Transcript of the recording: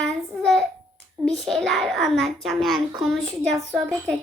Ben size bir şeyler anlatacağım. Yani konuşacağız, sohbet edeceğiz.